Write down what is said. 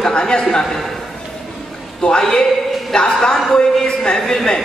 कहानियां सुनाते हैं। तो आइए दास्तान गोई की इस महफिल में।